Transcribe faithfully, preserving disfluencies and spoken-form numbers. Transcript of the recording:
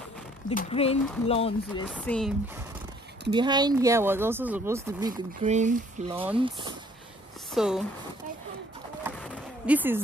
The green lawns we're seeing. Behind here was also supposed to be the green lawns. So this is.